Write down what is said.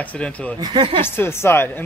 Accidentally. Just to the side. And